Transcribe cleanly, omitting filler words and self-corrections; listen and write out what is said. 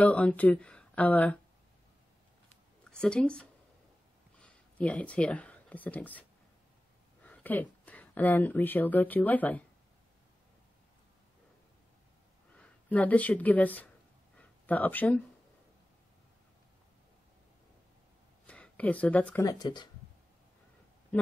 Go on to our settings. Yeah, it's here, the settings. Okay, and then we shall go to Wi-Fi. Now this should give us the option. Okay, so that's connected.